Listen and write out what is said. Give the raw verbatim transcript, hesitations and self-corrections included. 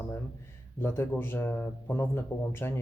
Dlatego że ponowne połączenie.